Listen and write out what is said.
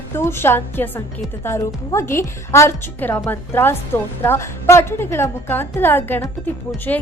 ಮತ್ತು ಶಾಂತಿಯ ಸಂಕೇತದ ರೂಪವಾಗಿ ಅರ್ಚಕರ ಮಂತ್ರ, ಸ್ತೋತ್ರ, ಪಠಣಗಳ ಮುಖಾಂತರ ಗಣಪತಿ ಪೂಜೆ.